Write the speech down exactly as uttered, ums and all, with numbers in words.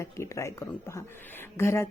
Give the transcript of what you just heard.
नक्की ट्राय करून पहा. घरात.